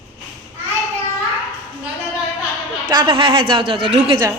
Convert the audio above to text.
Tata, হ্যাঁ হ্যাঁ, যাও যাও যাও, ঢুকে যাও।